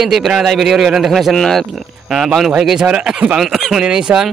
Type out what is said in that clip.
प्रेरणादायी भिडियोहरू हेर्न देख्न सुन्न पाउनु भएकै छ र पाउनु हुने नै छ।